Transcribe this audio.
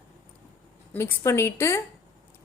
Mix பண்ணிவிட்டு.